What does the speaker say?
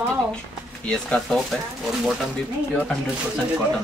ये इसका टॉप है और बॉटम भी प्योर 100% कॉटन।